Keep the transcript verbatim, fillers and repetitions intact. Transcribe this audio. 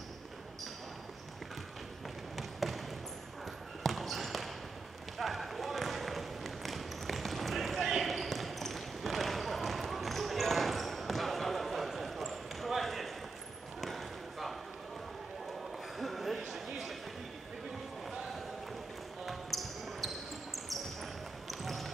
Ниже, ниже.